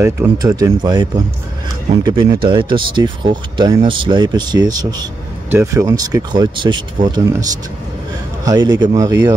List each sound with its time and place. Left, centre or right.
0.0 s speech: centre
8.5 s speech: centre